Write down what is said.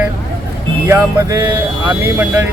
यामध्ये आम्ही मंडळी.